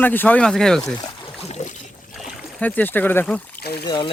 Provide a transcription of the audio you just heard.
নাকি সবই মাছে খাই ফেলছে। হ্যাঁ, চেষ্টা করে দেখো। এই যে।